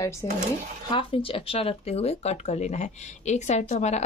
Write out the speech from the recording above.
Side से हमें half inch extra रखते हुए कट कर लेना है। एक साइड तो हमारा।